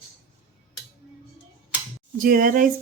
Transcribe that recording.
Jeera rice.